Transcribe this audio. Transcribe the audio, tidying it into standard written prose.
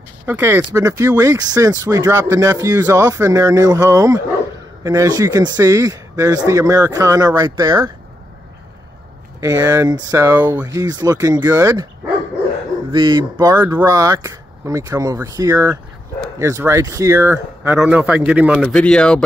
Okay, it's been a few weeks since we dropped the nephews off in their new home. And as you can see, there's the Ameraucana right there. And so he's looking good. The barred rock, let me come over here, is right here. I don't know if I can get him on the video, but